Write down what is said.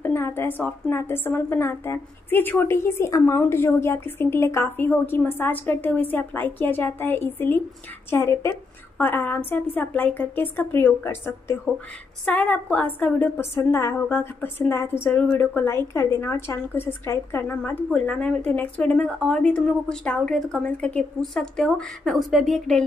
बनाता है, सॉफ्ट बनाता है, समल बनाता है। इसकी छोटी ही सी अमाउंट जो होगी आपकी स्किन के लिए काफ़ी होगी। मसाज करते हुए इसे अप्लाई किया जाता है ईजिली चेहरे पे और आराम से आप इसे अप्लाई करके इसका प्रयोग कर सकते हो। शायद आपको आज का वीडियो पसंद आया होगा। अगर पसंद आया तो ज़रूर वीडियो को लाइक कर देना और चैनल को सब्सक्राइब करना मत भूलना। मैं मिलती हूँ नेक्स्ट वीडियो में। और भी तुम लोगों को कुछ डाउट है तो कमेंट करके पूछ सकते हो, मैं उस पर भी एक डेली।